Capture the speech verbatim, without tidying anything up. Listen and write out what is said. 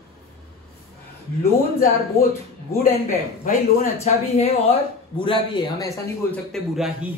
Loans are both good and bad. भाई loan अच्छा भी है और बुरा भी है, हम ऐसा नहीं बोल सकते बुरा ही।